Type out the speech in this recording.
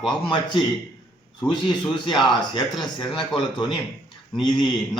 కోపం వచ్చి చూసి చూసి ఆ చేతుల శరణకోలతోని నీది.